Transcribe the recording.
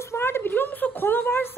Vardı biliyor musun? Kola varsa.